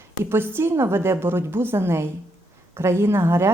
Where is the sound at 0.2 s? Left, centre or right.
Right.